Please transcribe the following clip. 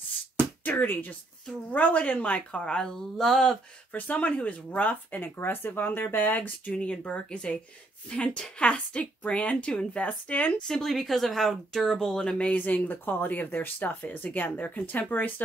Sturdy, just throw it in my car. I love, for someone who is rough and aggressive on their bags, Dooney & Bourke is a fantastic brand to invest in, simply because of how durable and amazing the quality of their stuff is. Again, their contemporary stuff.